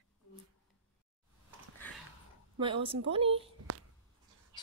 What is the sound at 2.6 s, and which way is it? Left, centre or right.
Speech, centre.